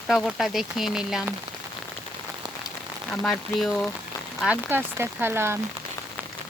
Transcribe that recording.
টগরটা দেখিয়ে নিলাম, আমার প্রিয় আখ গাছ দেখালাম।